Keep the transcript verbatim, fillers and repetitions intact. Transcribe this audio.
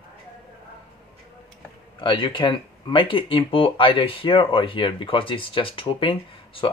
Uh, you can make it input either here or here because this is just two pin. So.